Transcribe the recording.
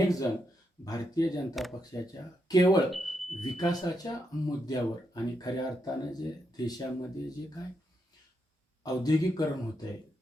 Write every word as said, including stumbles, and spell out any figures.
जण भारतीय जनता पक्षाच्या केवळ विकासाच्या मुद्द्यावर आणि खऱ्या अर्थानं जे देशामध्ये जे काय औद्योगिकरण होत आहे.